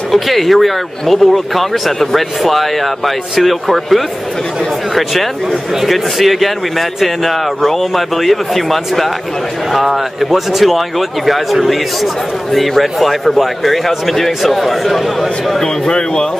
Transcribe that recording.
Okay, here we are at Mobile World Congress at the Redfly by Celio Corp booth. Chrétien, good to see you again. We met in Rome, I believe, a few months back. It wasn't too long ago that you guys released the Redfly for BlackBerry. How's it been doing so far? It's going very well.